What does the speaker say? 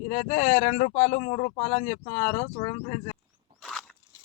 ఇదైతే 2 రూపాయలు 3 రూపాయలు అని చెప్తున్నారు. చూడండి ఫ్రెండ్స్.